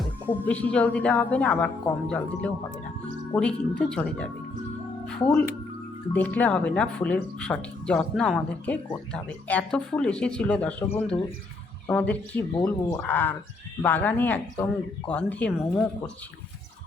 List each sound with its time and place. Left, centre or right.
0.0 s speech: centre
6.1 s speech: centre